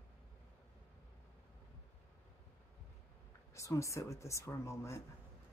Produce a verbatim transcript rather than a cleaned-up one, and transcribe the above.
Just want to sit with this for a moment.